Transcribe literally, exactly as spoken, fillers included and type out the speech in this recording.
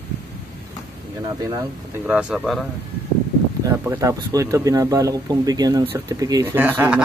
Lagyan natin ng kunting grasa para Uh, pagkatapos po ito, binabala ko pong bigyan ng certification si.